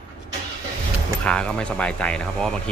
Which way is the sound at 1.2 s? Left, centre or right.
Centre.